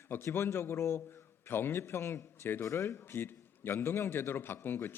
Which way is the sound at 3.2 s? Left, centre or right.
Left.